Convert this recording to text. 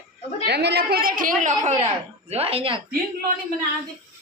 રમીલા કોઈ તો ઠીંગલો ખવડાવે. જો અહીંયા. ઢીંગલો ની મને આજે.